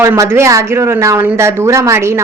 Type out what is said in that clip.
ಅವಳ ಮದ್ವೆ ಆಗಿರೋರನ್ನ ಅವನಿಂದ ದೂರ ಮಾಡಿ.